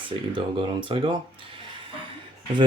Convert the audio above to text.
I do gorącego.